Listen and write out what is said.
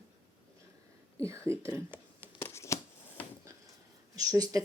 І хитре. Щось таке.